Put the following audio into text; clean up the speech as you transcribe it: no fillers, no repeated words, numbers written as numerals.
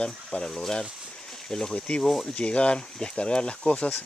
Para lograr el objetivo, llegar, descargar las cosas.